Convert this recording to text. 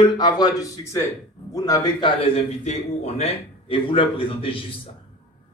Avoir du succès, vous n'avez qu'à les inviter où on est et vous leur présentez juste ça.